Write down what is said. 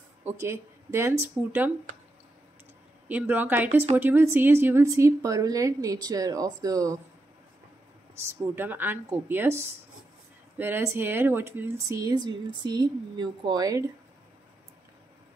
Okay, then sputum. In bronchitis, what you will see is you will see purulent nature of the sputum and copious, whereas here what we will see is we will see mucoid.